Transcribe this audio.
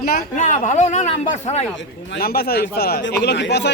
না? না, ভালো না, নাম্বার ছাড়াই। নাম্বার ছাড়া। এগুলো কি পচা?